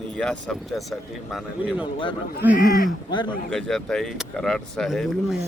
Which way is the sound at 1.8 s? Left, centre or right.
Centre.